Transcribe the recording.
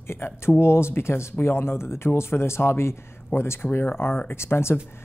tools, because we all know that the tools for this hobby or this career are expensive.